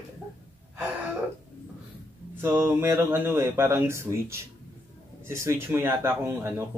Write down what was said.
So, merong ano eh, parang switch. Si-switch mo yata kung ano,